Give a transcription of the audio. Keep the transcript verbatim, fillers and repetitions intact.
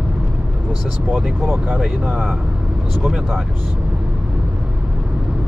Vocês podem colocar aí na, nos comentários.